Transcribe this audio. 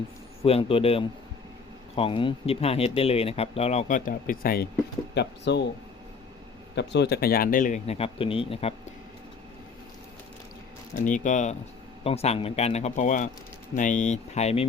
เฟืองตัวเดิม ของ 25H ได้เลยนะครับ แล้วเราก็จะไปใส่กับโซ่จักรยานได้เลยนะครับ ตัวนี้นะครับ อันนี้ก็ต้องสั่งเหมือนกันนะครับ เพราะว่าในไทยไม่